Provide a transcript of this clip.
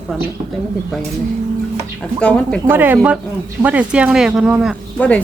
ฝันแต่มันสิไปอันนี้อันเก่ามันเป็น บ่ได้ เก่าที่ บ่ได้เสี่ยงเลขกันบ่แม่ บ่ได้